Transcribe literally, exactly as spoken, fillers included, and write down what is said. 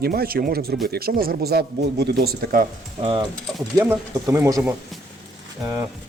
Піднімаючи, можемо зробити. Якщо в нас гарбуза бу- буде досить така е, об'ємна, тобто ми можемо е,